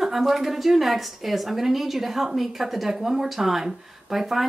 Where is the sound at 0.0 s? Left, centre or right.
Centre.